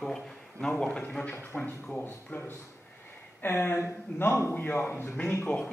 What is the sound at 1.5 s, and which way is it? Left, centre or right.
Speech, left.